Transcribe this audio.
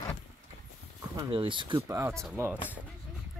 Can't really scoop out a lot.